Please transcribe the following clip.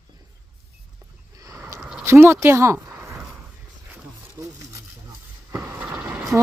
Tsis muaj tiag hos.